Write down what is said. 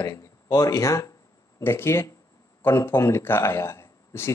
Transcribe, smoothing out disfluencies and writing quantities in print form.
करेंगे और यहाँ देखिए कंफर्म लिखा आया है, उसी।